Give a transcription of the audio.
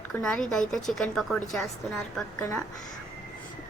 పెట్టుకున్నారు. ఇదైతే చికెన్ పకోడీ చేస్తున్నారు పక్కన.